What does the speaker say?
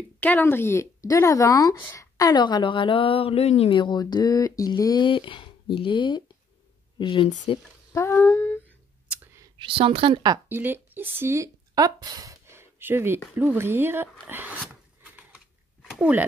Calendrier de l'Avent. Alors, le numéro 2, il est, je ne sais pas. Je suis en train de... Ah, il est ici. Hop, je vais l'ouvrir. Ouh là.